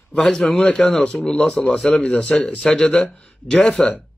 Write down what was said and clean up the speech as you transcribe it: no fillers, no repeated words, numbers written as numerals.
في حديث ميمونة كان رسول الله صلى الله عليه وسلم إذا سجد جافى.